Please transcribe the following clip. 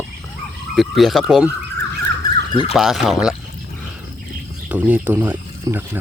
เปียกๆครับผม มีปลาเขาละ ตัวนี้ตัวน้อยหนักๆ